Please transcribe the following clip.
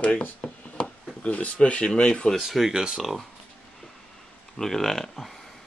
Face, because it's especially made for this figure, so look at that.